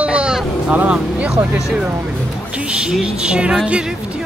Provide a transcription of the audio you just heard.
سلام، یه خاک شیر به ما می‌دید. خاک شیر چرا گرفتی؟